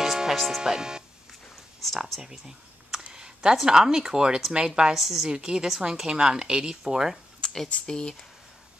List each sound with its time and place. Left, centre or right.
0.0 s music: centre
0.6 s a woman's voice: centre
1.8 s a woman's voice: centre
2.2 s a sound: centre
3.6 s a woman's voice: centre
4.9 s a woman's voice: centre
7.3 s a sound: centre
7.7 s speech: centre